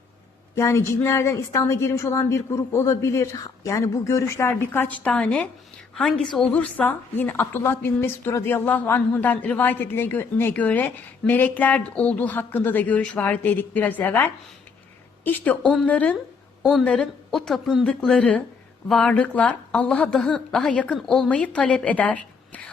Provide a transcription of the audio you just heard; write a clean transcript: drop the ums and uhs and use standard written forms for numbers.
Yani cinlerden İslam'a girmiş olan bir grup olabilir. Yani bu görüşler birkaç tane. Hangisi olursa yine Abdullah bin Mesud radıyallahu anh'dan rivayet edilene göre melekler olduğu hakkında da görüş var dedik biraz evvel. İşte onların o tapındıkları varlıklar Allah'a daha, daha yakın olmayı talep eder.